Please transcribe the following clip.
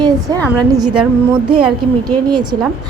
আমরা নিজেদের মধ্যেই আর কি মিটিয়ে নিয়েছিলাম।